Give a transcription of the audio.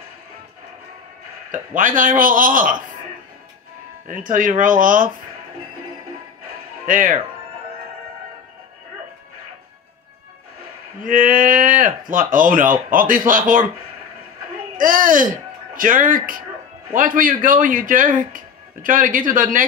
Why did I roll off? I didn't tell you to roll off. There. Yeah! Fly. Oh no! Off this platform! Ugh! Jerk! Watch where you're going, you jerk! I'm trying to get to the next.